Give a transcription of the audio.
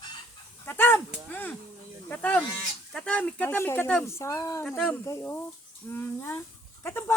Katam! Katam! Katam! Katam! Ay, siya yung Katam! isa, Katam. nagbigay, oh. Nya. Katam pa!